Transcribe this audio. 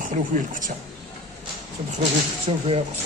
تندخلوا فيه الكفتة، تندخلوا فيه الكفتة وفيها.